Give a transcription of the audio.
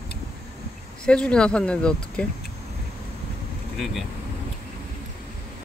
세 줄이나 샀는데 어떡해? 그러게.